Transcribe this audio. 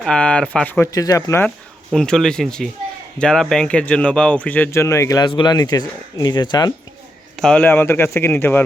আর ফাঁস হচ্ছে যে আপনার 39 ইঞ্চি। যারা ব্যাংকের জন্য বা অফিসের জন্য এই গ্লাসগুলো নিতে চান, তাহলে আমাদের কাছ থেকে নিতে পারবেন।